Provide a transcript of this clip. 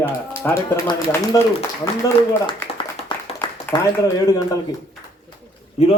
కార్యక్రమానికి అందరూ కూడా సాయంత్రం 7 గంటలకి. ఈరోజు.